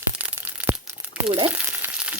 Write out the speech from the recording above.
കൂടെ.